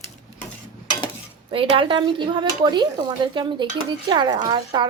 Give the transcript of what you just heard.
তো এই ডালটা আমি কিভাবে করি তোমাদেরকে আমি দেখিয়ে দিচ্ছি। আর তার